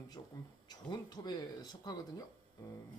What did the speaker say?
조금 좋은 톱에 속하거든요.